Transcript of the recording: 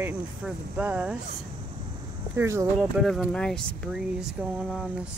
Waiting for the bus. There's a little bit of a nice breeze going on this